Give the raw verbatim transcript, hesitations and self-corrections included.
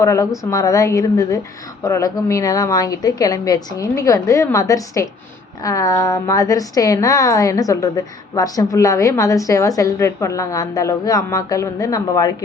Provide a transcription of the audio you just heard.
ஓரளவுக்கு சுமாராக தான் இருந்தது. ஓரளவுக்கு மீனெல்லாம் வாங்கிட்டு கிளம்பியாச்சுங்க. இன்றைக்கி வந்து mother's day. Mothers டேனால் என்ன சொல்கிறது, வருஷம் ஃபுல்லாகவே மதர்ஸ் டேவாக செலிப்ரேட் பண்ணலாங்க. அந்த அளவுக்கு அம்மாக்கள் வந்து நம்ம வாழ்க்கை.